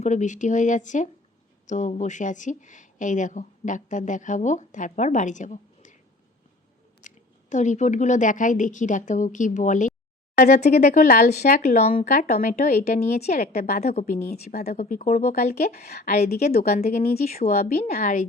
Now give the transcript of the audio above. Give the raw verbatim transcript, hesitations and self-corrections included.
করে বৃষ্টি হয়ে যাচ্ছে, তো বসে আছি। এই দেখো ডাক্তার দেখাবো, তারপর বাড়ি যাব। তো রিপোর্টগুলো দেখাই, দেখি ডাক্তারবাবু কী বলে। বাজার থেকে দেখো লাল শাক, লঙ্কা, টমেটো এটা নিয়েছি, আর একটা বাঁধাকপি নিয়েছি। বাঁধাকপি করব কালকে। আর এদিকে দোকান থেকে নিয়েছি সোয়াবিন আর এই।